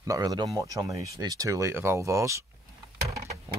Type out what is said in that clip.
Not really done much on these 2 litre Volvos. We'll